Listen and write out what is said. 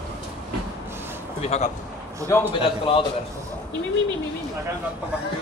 Hyvin hakattu. Mut jonkun pitäisi tulla autoversiosta. Mä käyn katsomaan.